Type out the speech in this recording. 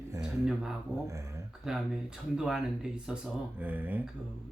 전념하고 그 다음에 전도하는 데 있어서 그